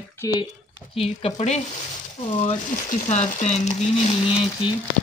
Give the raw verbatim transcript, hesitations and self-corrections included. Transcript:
के चीज़ कपड़े और इसके साथ तनवी ने लिए हैं जी।